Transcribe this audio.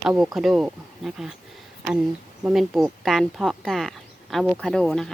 อะโวคาโดนะคะ อันบ่แม่นปลูกการเพาะกล้าอะโวคาโดนะคะ